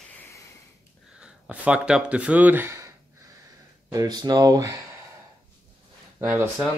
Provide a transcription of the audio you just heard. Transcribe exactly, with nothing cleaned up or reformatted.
I fucked up the food. There's no. Den jävla.